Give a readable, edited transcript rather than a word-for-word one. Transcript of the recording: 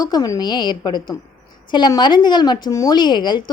தூக்கமின்மையை ஏற்படுத்தும். சில மருந்துகள் மற்றும் மூலிகைகள்.